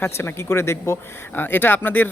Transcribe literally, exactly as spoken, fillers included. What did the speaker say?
দেখাচ্ছে না, কি করে দেখবো? এটা আপনাদের।